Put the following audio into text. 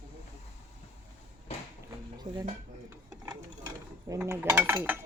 చూడండి, ఇవన్నీ గాజు.